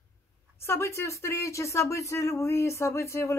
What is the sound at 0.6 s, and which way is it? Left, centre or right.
Speech, left.